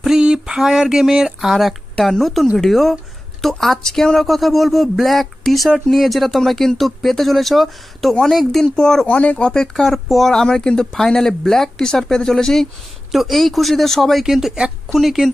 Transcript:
Free fire গেমের আর একটা নতুন ভিডিও। তো আজকে আমরা কথা বলবো black T shirt নিয়ে, যেটা তোমরা কিন্তু পেতে চলেছো। তো অনেক দিন পর, অনেক অপেক্ষার পর আমরা কিন্তু ফাইনালে black T shirt পেতে চলেছি। তো এই খুশিতে সবাই কিন্তু এক্ষুনি কিন্তু